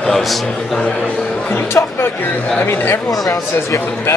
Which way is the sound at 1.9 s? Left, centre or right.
Left.